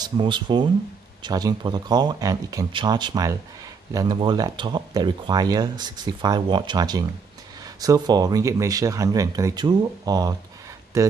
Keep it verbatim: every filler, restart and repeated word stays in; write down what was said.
Most phone charging protocol, and it can charge my Lenovo laptop that require sixty-five watt charging. So for Ringgit Malaysia hundred twenty-two or